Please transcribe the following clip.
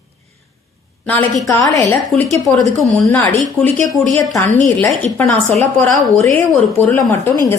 நாளைக்கு காலையில குளிக்க போறதுக்கு முன்னாடி குளிக்கக்கூடிய தண்ணீர்ல இப்ப நான் சொல்ல போற ஒரே ஒரு பொருளை மட்டும் நீங்க